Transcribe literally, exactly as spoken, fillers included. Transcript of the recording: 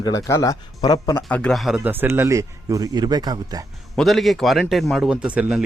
ಕಾಲ ಪರಪ್ಪನ ಅಗ್ರಹಾರದ ಸೆಲ್ನಲ್ಲಿ ಇವರು ಇರಬೇಕಾಗುತ್ತೆ. ಮೊದಲಿಗೆ ಕ್ವಾರಂಟೈನ್ ಮಾಡುವಂಥ ಸೆಲ್ನಲ್ಲಿ.